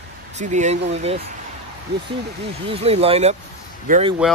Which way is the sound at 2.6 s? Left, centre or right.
Right.